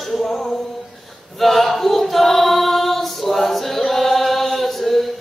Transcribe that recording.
Jour. Va pourtant, sois heureuse.